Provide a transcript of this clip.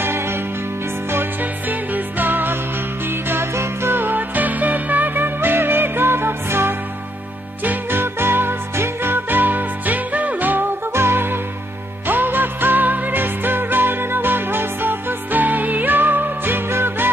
Misfortune seemed his lot. He got into a drifted bag and really got upset. Jingle bells, jingle bells, jingle all the way. Oh, what fun it is to ride in a one-horse open sleigh. Oh, jingle bells.